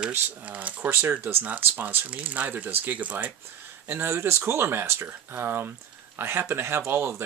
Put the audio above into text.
Corsair does not sponsor me, neither does Gigabyte, and neither does Cooler Master. I happen to have all of